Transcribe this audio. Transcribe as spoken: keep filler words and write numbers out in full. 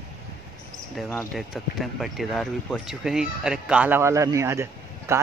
देखो आप देख सकते हैं पट्टीदार भी पहुंच चुके हैं। अरे काला वाला नहीं आ जा।